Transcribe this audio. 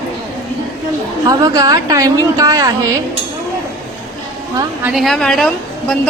हा बघा, टायमिंग काय आहे. हा, आणि ह्या मॅडम बंद.